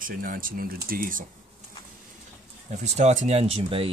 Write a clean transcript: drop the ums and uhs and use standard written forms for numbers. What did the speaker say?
1900 diesel. If we start in the engine bay.